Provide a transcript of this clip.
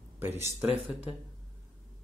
Περιστρέφεται.